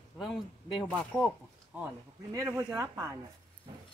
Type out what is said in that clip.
Vamos derrubar coco? Olha, primeiro eu vou tirar a palha.